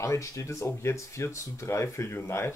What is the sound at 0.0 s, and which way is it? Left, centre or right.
Speech, left.